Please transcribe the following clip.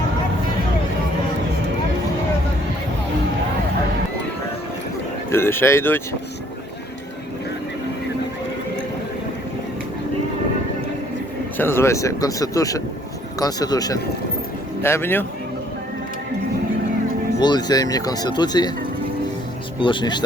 Люди ще йдуть. Це називається Constitution Avenue. Вулиця імені Конституції Сполучених Штатів.